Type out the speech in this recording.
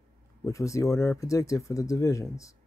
which was the order I predicted for the divisions.